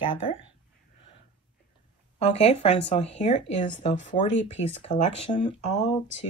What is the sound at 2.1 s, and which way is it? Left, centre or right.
Speech, left.